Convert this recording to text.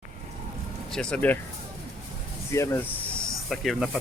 Dzisiaj sobie zjemy z takie na.